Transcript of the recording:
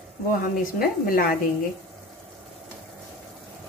वो हम इसमें मिला देंगे।